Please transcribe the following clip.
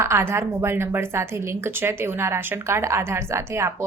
આધાર mobile number સાથે link છે, તેઓના રાશન કાર્ડ આધાર સાથે આપોઆપ.